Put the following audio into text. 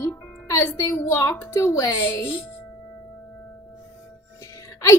As they walked away. I